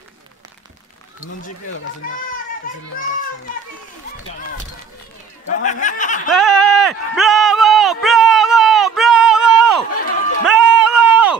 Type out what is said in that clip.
Non ci credo che segna. Bravo, bravo, bravo! Bravo!